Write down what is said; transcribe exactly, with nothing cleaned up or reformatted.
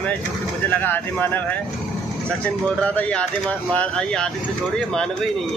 है, जो कि मुझे लगा आदि मानव है। सचिन बोल रहा था ये आधे मा, मा, ये आधे से छोड़िए, मानव ही नहीं है।